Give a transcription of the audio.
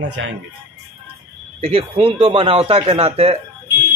चाहेंगे? देखिए, खून तो मानवता के नाते।